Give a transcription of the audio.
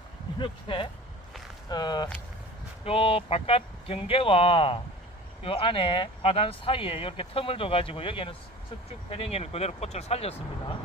이렇게 요 바깥 경계와 요 안에 화단 사이에 이렇게 틈을 줘가지고 여기에는 석죽 패랭이를 그대로 꽃을 살렸습니다.